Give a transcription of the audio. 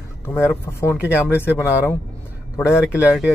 तो मैं यार फ़ोन के कैमरे से बना रहा हूँ, थोड़ा यार क्लैरिटी।